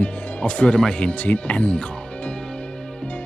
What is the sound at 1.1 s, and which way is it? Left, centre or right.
Speech, left.